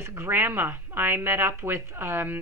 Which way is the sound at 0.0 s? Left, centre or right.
Right.